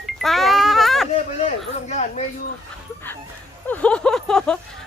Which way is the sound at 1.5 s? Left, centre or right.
Left.